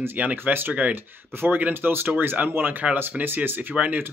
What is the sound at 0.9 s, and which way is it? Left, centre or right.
Speech, right.